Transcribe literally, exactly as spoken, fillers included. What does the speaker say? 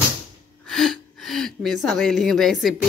May sariling recipe.